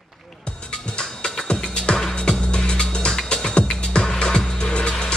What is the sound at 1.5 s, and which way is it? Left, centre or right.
Music, left.